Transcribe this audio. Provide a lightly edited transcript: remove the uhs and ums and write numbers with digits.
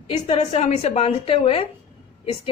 इस तरह से हम इसे बांधते हुए इसके।